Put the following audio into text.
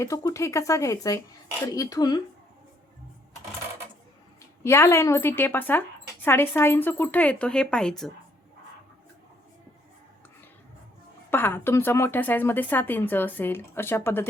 तो कुठे कसा घ्यायचा आहे, तर इथून या लाईनवरती टेप असा 6.5 इंच कुठं येतो हे पाहायचं. पहा, तुमचा मोठ्या साईजमध्ये 7 इंच असेल अशा पद्धतीने.